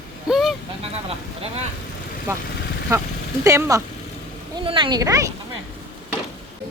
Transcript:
นั่งนั่งได้ปะล่ะไปได้ไหม บอกเขามันเต็มบ่ นี่หนูนั่งนี่ก็ได้ นั่งไหม